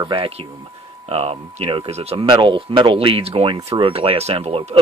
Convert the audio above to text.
Vacuum. You know, because it's a metal leads going through a glass envelope.